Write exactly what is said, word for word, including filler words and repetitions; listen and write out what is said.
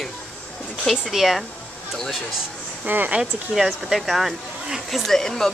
The quesadilla. Delicious. Eh, I had taquitos, but they're gone. Because the InMobi.